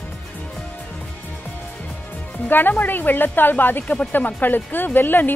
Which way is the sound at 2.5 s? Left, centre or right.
Left.